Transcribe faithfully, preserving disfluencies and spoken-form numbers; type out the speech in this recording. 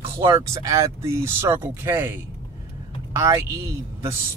Clerks at the Circle K, that is the,